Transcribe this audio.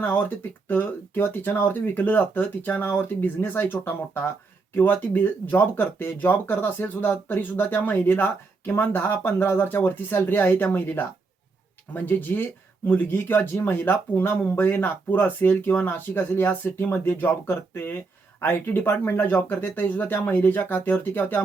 नावावरती पिकतं किंवा तिच्या नावावरती विकलं जातं, तिच्या नावावरती बिझनेस आहे छोटा मोठा किंवा ती जॉब करते. जॉब करत असेल सुद्धा तरी सुद्धा त्या महिलेला किमान 10-15 हजारच्या वरती सॅलरी आहे त्या महिलेला. म्हणजे जी मुलगी किंवा जी महिला पुणा, मुंबई, नागपूर असेल किंवा नाशिक असेल या सिटीमध्ये जॉब करते, IT डिपार्टमेंटला जॉब करते, तरीसुद्धा त्या महिलेच्या खात्यावरती किंवा त्या